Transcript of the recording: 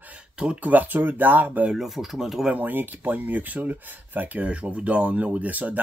Trop de couverture d'arbres. Là, faut que je me trouve un moyen qui pogne mieux que ça, là. Fait que je vais vous downloader ça.